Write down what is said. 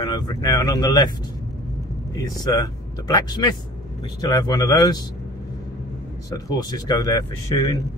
Going over it now, and on the left is the blacksmith. We still have one of those, so the horses go there for shoeing.